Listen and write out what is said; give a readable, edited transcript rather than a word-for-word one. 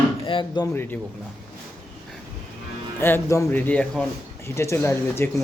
একদম রেডি বকনা, একদম রেডি। এখন হিটে চলে আসবে যে কোনো।